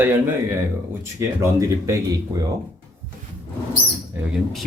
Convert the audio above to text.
열면 우측에 laundry bag이 있고요. 여기는.